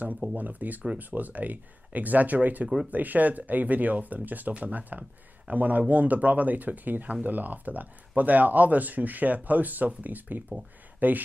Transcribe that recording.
Example, one of these groups was a exaggerator group. They shared a video of them, just of the Matam. And when I warned the brother, they took heed, alhamdulillah, after that. But there are others who share posts of these people. They